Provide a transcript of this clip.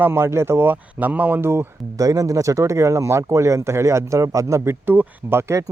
ಮಾಡಲಿ ಅಥವಾ ನಮ್ಮ ಒಂದು ದೈನಂದಿನ ಚಟುವಟಿಕೆಗಳನ್ನ ಮಾಡ್ಕೊಳ್ಳಿ ಅಂತ ಹೇಳಿ ಅದನ್ನ ಬಿಟ್ಟು ಬಕೆಟ್.